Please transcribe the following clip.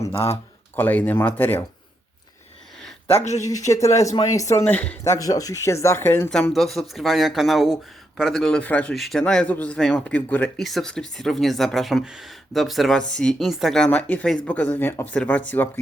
Na kolejny materiał. Także oczywiście tyle z mojej strony. Także oczywiście zachęcam do subskrybowania kanału Prodigal Fry oczywiście na YouTube, zostawiania łapki w górę i subskrypcji. Również zapraszam do obserwacji Instagrama i Facebooka, zostawiania obserwacji, łapki.